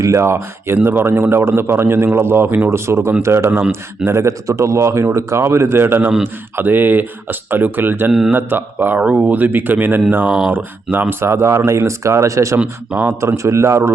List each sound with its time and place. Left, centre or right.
0.0 s a man's voice: right
9.0 s speech: right
11.2 s a man's voice: right
12.5 s speech: right
13.2 s speech: right